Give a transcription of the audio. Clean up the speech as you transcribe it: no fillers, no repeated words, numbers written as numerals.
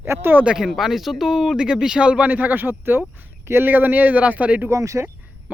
এত দেখেন পানি চতুর্দিকে বিশাল পানি থাকা সত্ত্বেও কি এর লিগা জানি এই যে রাস্তার এইটুকু অংশে।